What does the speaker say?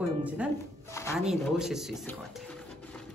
용지는 많이 넣으실 수 있을 것 같아요.